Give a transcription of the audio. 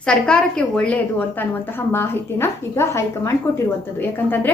ಸರ್ಕಾರಕ್ಕೆ ಒಳ್ಳೆಯದು ಅಂತ ಅನ್ನುವಂತಹ ಮಾಹಿತಿನ ಈಗ ಹೈಕಮಾಂಡ್ ಕೊಟ್ಟಿರುವಂತದ್ದು. ಯಾಕಂತಂದ್ರೆ